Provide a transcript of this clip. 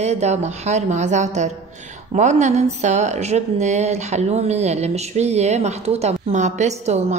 مع حار مع زعتر. وما بدنا ننسى الجبنة الحلومي اللي مشوية محطوطة مع بيستو ومع.